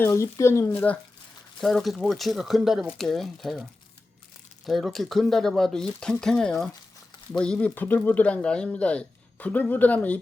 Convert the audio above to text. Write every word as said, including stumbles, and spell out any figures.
입변입니다. 자, 이렇게 보고 제가 건다리 볼게요. 자요. 자, 이렇게 건다리 봐도 입 탱탱해요. 뭐 입이 부들부들한 거 아닙니다. 부들부들하면 입.